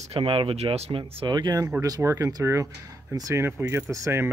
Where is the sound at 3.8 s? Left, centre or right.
Right.